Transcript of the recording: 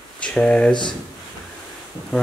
Chairs.